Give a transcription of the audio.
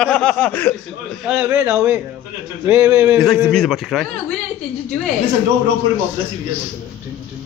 Alright, wait now, wait. Wait. It's like Zamir's about to cry. You don't wanna win anything, just do it. Listen, don't put him off. Let's see if he gets it.